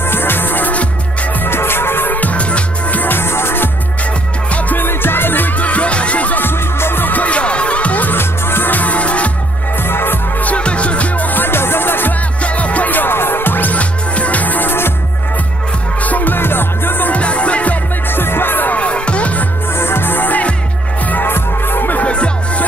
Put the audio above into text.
I'm feeling talented with the girl, she's a sweet motivator. She makes me feel higher than the glass elevator. So later, you know that the girl makes it better. Make a girl.